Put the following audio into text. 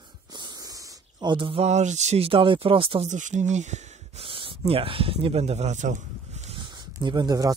Odważyć się iść dalej prosto wzdłuż linii. Nie, nie będę wracał. Nie będę wracał.